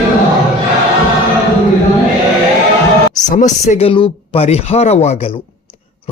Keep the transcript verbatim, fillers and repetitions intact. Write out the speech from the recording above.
ಸಮಸ್ಯೆಗಳು ಪರಿಹಾರವಾಗಲು.